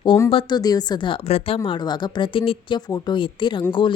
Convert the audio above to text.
9 ದಿವಸದ ವ್ರತ ಮಾಡುವಾಗ ಪ್ರತಿನಿತ್ಯ ಫೋಟೋ ಎತ್ತಿ ರಂಗೋಲಿ.